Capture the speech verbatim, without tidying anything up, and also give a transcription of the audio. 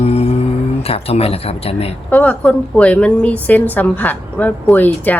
มครับทำไมล่ะครับอาจารย์แม่ เพราะว่าคนป่วยมันมีเส้นสัมผัสว่าป่วยจาก